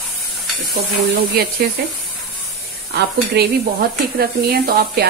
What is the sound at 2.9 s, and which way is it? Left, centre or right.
A woman's voice, right.